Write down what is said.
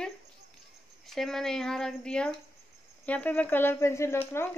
इसे मैंने यहाँ रख दिया। यहाँ पे मैं कलर पेंसिल रख रहा हूँ।